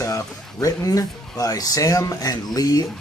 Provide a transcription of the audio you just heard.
Written by Sam and Lee.